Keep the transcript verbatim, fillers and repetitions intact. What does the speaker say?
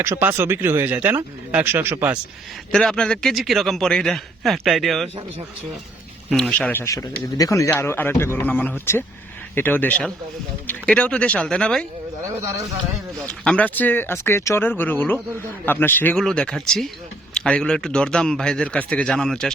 একশো পাঁচও বিক্রি হয়ে যায়, তাই না? একশো একশো পাঁচ। তাহলে আপনাদের কেজি কিরকম পড়ে, এটা একটা আইডিয়া? হুম, সাড়ে সাতশো টাকা কেজি। দেখুন, এই যে আরো আরো একটা গরু নামানো হচ্ছে, এটাও দেশাল, এটাও তো দেশাল, তাই না ভাই? আমরা হচ্ছে আজকে চরের গরুগুলো আপনার সেগুলো দেখাচ্ছি, আর এগুলো একটু দরদাম ভাইদের কাছ থেকে জানানোর চেষ্টা।